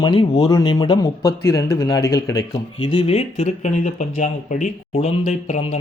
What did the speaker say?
மணி 1 நிமிடம் 32 வினாடிகள் கிடைக்கும். இதுவே திருக்கணித பஞ்சாங்கப்படி குழந்தை பிறந்த.